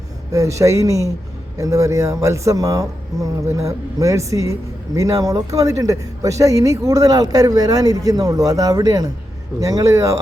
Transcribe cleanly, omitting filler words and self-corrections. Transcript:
ഷൈനി, എന്താ പറയുക, വത്സമ്മ, പിന്നെ മേഴ്സി, ബീനാമോളൊക്കെ വന്നിട്ടുണ്ട്. പക്ഷേ ഇനി കൂടുതൽ ആൾക്കാർ വരാനിരിക്കുന്നുള്ളൂ. അത് അവിടെയാണ് ഞങ്ങൾ.